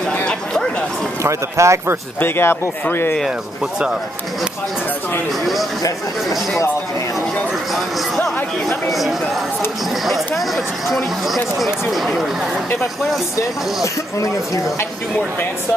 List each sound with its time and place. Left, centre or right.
0.1 s a sound: centre
1.2 s speech: right
2.1 s speech: left
5.4 s speech: centre
8.6 s speech: centre
14.2 s speech: left